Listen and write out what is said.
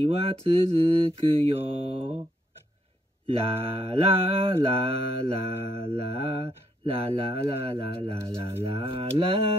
は続くよ。ラララララララララララララ。